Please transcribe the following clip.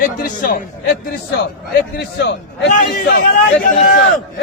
3100, 3100, 3100, 3100, 3100।